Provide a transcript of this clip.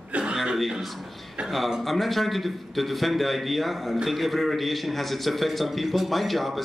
In the early 80s. I'm not trying to defend the idea. I think every radiation has its effects on people. My job